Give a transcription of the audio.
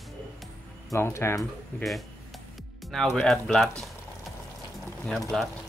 Long time. Okay. Now we add blood. Yeah, blood.